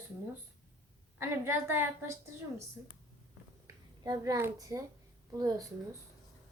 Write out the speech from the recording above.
Anne, biraz daha yaklaştırır mısın? Labirenti buluyorsunuz.